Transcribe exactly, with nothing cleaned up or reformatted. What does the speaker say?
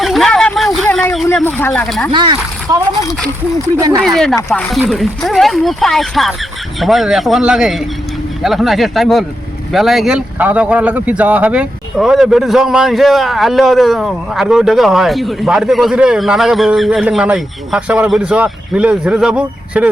না না, মই উগরে নাই, ওগুলো মোক ভাল লাগে না। না, কবর মোক উকরিবে না। উকরিবে না পাং। ওই মোটাই ছাল। তোমার এতক্ষণ লাগে, এলাখন আসে টাইম হল, বেলায় গেল, খাওয়া দাওয়া করার লাগে ফির যাওয়া হবে। ওই যে বেটির সঙ্গে মানুষে আনলে আর ওই ডেকে হয় বাড়িতে কষি রে নানাকে এলে নানাই ফাঁকসা পাড়া বেটি সহ নিলে ঝেড়ে যাবো সেটা।